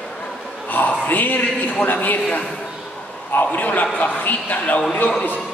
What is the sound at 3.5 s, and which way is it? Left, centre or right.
A man's voice, left.